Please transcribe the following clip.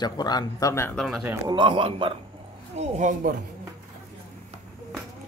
Quran. Taruh nak sayang. Allahu Akbar. Allahu Akbar.